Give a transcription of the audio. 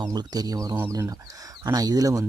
அவங்களுக்கு தெரிய வரும் அப்படின்றாங்க. ஆனால் இதில் வந்து.